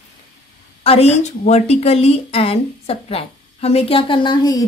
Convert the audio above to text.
Arrange vertically and subtract. हमें क्या करना है, ये